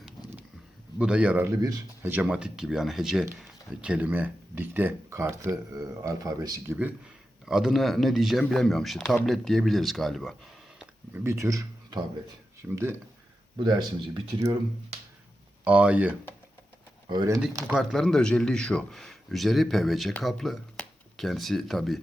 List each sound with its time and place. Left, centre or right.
0.9 s speech: centre
1.5 s speech: right
2.2 s speech: centre
3.8 s speech: centre; by 6.5 s right
6.7 s speech: right
7.4 s speech: centre
11.1 s speech: right
12.6 s speech: right
13.6 s speech: right
15.6 s speech: centre
17.7 s speech: centre